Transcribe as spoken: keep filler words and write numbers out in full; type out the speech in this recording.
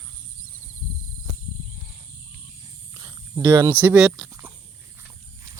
เดือนสิบเอ็ด